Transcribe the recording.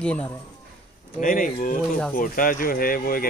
Gainer है। तो नहीं, वो तो कोटा जो है वो एक।